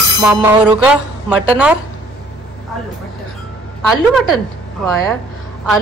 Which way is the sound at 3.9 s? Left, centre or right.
Centre.